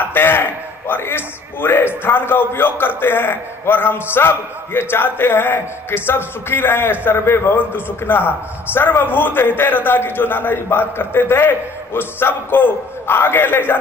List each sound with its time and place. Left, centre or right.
0.0 s a man's voice: left